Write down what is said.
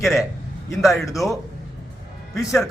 ಕೆರೆ ಇಂದ ಹಿಡಿದು PCR.